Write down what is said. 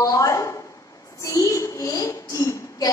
CAT।